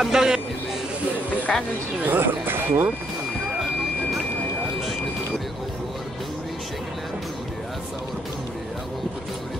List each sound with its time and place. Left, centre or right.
0.0 s a man's voice: centre
1.5 s speech: centre
2.0 s speech: right